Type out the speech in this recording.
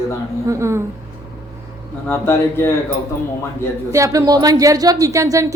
અને અત્યારે કે ગૌતમ મોમાન ઘેર જો. તે આપણે મોમાન ઘેર જો કિકાન જન.